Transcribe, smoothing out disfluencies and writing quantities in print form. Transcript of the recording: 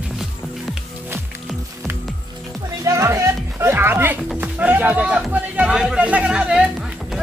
अरे आधे। अरे क्या हो जाएगा? डर लग रहा है।